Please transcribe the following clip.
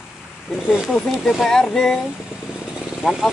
Institusi DPRD dan.